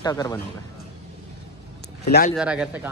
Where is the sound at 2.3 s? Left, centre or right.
Centre.